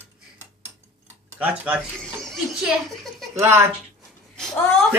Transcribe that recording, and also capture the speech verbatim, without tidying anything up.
Kaç kaç? İki. Lan. Of.